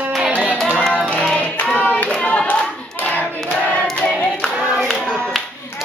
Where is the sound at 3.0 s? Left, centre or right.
Left.